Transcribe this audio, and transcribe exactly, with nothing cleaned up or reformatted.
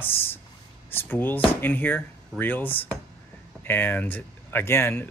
Spools in here, reels, and again,